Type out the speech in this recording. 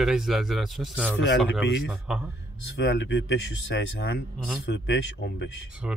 Verək izləyicilər üçün sizin əlaqə saxlaya 051 bilsinlər. Aha. 051 580 05 15.